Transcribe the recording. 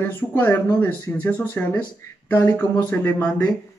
En su cuaderno de ciencias sociales, tal y como se le mande.